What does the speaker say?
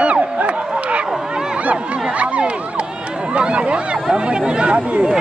Tiga kali. Sampai tiga kali.